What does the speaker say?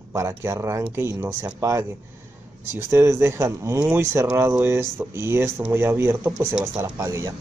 para que arranque y no se apague. Si ustedes dejan muy cerrado esto y esto muy abierto, pues se va a estar apague y apague.